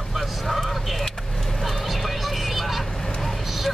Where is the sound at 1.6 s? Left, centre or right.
Centre.